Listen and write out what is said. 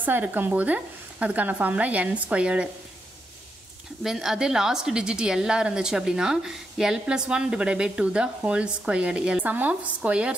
இருக்கும்போது அதுக்கான formula n squared. When அதே லாஸ்ட் டிஜிட் எல்லா இருந்துச்சு அப்படின்னா l plus 1 divided by 2 the whole squared. L sum of square.